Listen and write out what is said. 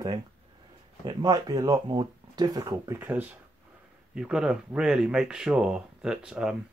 Thing, it might be a lot more difficult because you've got to really make sure that